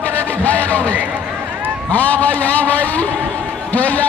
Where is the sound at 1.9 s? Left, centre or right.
Left.